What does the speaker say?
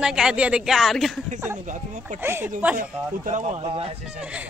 ना कह दिया, देख हार गया। पट्टी से जो उतरा वो हार गया।